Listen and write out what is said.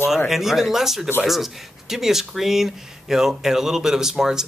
And even lesser devices. Give me a screen, you know, and a little bit of a smarts,